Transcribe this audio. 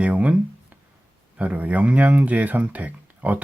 내용은 바로 영양제 선택.